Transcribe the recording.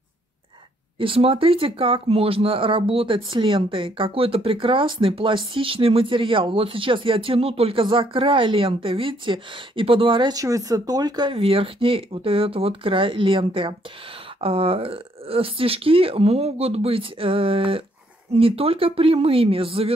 И смотрите, как можно работать с лентой. Какой-то прекрасный пластичный материал. Вот сейчас я тяну только за край ленты, видите? И подворачивается только верхний вот этот вот край ленты. Стежки могут быть не только прямыми, с